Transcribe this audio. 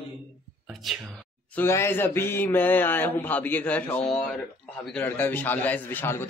अच्छा। So guys अभी मैं आया हूँ भाभी के घर और भाभी का लड़का है विशाल। गाइस विशाल को।